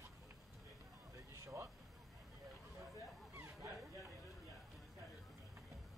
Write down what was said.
They just show up? What's that? Yeah, they just got here a few minutes ago.